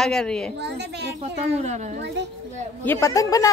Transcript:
क्या कर रही है? पतंग उड़ा रहा है। ये पतंग बना।